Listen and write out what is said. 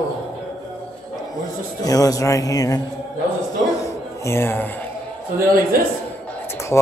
Where's the store? It was right here. That was a store? Yeah. So they don't exist? It's closed.